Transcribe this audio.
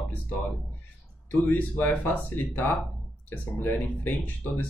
História. Tudo isso vai facilitar que essa mulher enfrente todo esse